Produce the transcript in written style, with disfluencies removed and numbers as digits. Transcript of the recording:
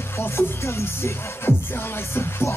On some gully shit. Sound like some buck.